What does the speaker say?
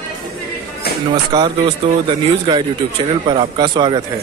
नमस्कार दोस्तों, the news guide YouTube channel पर आपका स्वागत है।